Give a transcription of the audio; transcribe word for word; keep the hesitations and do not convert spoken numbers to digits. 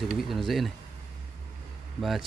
Cho quý vị cho nó dễ này. ba.